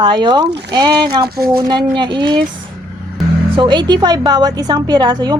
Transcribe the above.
Payong. And ang puhunan niya is so 85 bawat isang piraso. Yung